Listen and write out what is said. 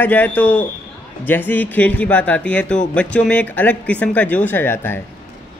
जाए तो जैसे ही खेल की बात आती है तो बच्चों में एक अलग किस्म का जोश आ जाता है।